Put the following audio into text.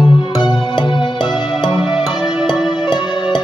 (no speech)